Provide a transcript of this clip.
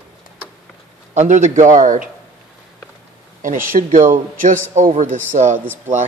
Under the guard, and it should go just over this black.